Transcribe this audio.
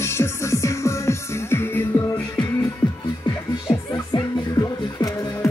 Еще совсем малюсенькие ножки, еще совсем не ходят.